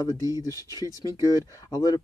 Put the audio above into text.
The deeds. If she treats me good, I let her.